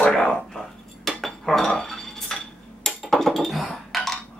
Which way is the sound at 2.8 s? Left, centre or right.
Centre.